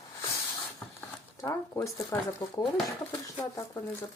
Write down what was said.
Так, ось така запаковочка прийшла, так вони.